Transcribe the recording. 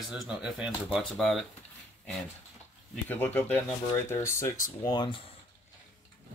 There's no ifs, ands, or buts about it. And you could look up that number right there, 61.